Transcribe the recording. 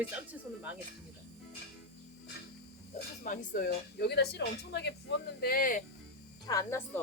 쌈채소는 망했습니다. 쌈채소 망했어요. 여기다 씨를 엄청나게 부었는데 다 안 났어.